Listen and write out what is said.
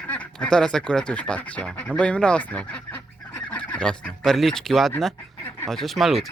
A teraz akurat już patrzcie, o. No bo im rosną. Rosną. Perliczki ładne, chociaż malutkie.